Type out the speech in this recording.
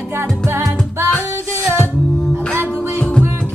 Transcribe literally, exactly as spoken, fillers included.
I got a bag, a bag it up. I like the way you work.